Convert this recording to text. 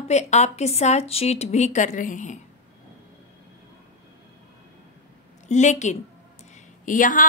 पे आपके साथ चीट भी कर रहे हैं, लेकिन यहाँ।